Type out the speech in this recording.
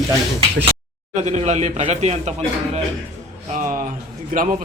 Thank you. ದಿನಗಳಲ್ಲಿ ಪ್ರಗತಿ ಅಂತ ಬಂತಂದರೆ ಗ್ರಾಮ.